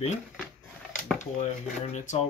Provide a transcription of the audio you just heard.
Pull it out here, and it's all